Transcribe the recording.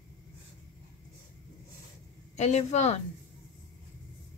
11.